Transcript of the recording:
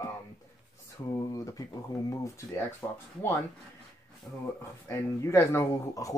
Who the people who moved to the Xbox One, and you guys know who